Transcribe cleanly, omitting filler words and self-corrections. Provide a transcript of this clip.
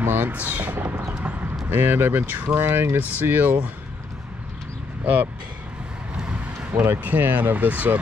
Months, and I've been trying to seal up what I can of this